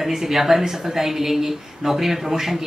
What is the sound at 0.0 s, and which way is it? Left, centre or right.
A woman's voice, centre.